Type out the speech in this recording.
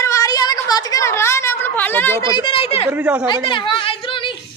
واری والا بچ کے رکھنا، ایہنے اپنا پھڑ لینا۔ ایدھر، ایدھر، ایدھر۔ ایدھر وی جا سکدے۔ ایدھر، ہاں، ایدھروں نہیں۔